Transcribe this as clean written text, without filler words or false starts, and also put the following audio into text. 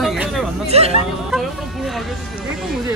선수를 만났어요. 저희 한번 보러 가게 해주세요.